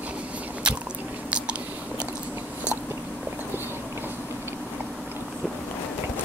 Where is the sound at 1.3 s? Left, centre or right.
Right.